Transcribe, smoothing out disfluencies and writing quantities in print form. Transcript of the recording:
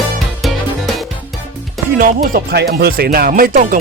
พี่น้องผู้ประสบภัยอำเภอเสนาไม่ต้องกัง